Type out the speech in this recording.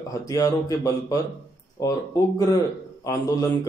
हथियारों के बल पर और उग्र आंदोलन।